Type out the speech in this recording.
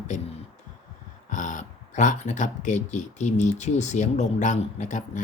เป็น พระนะครับเกจิที่มีชื่อเสียงโด่งดังนะครับนะ